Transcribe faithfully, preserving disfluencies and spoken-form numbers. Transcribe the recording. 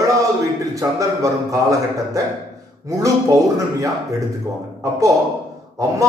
ஏழாவது வீட்டில் சந்திரன் வரும் காலகட்டத்தை முழு பௌர்ணமியா எடுத்துக்குவாங்க. அப்போ அம்மா.